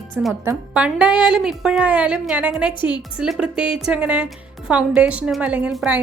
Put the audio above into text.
മൊത്തം. പണ്ടായാലും ഇപ്പോഴായാലും ഞാനങ്ങനെ ചീക്സിൽ പ്രത്യേകിച്ച് അങ്ങനെ ഫൗണ്ടേഷനും അല്ലെങ്കിൽ.